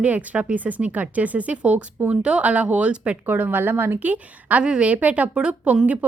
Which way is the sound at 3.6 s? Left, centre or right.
Right.